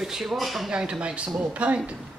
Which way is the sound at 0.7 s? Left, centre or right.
Right.